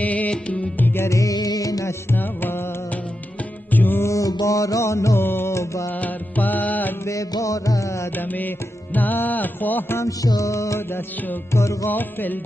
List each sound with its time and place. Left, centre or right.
0.0 s music: left
1.0 s music: left
2.0 s music: left
3.7 s music: left
4.0 s music: left
5.2 s music: left
5.5 s music: left
5.9 s music: left
7.1 s music: left
8.2 s music: left
9.9 s music: left
11.9 s music: left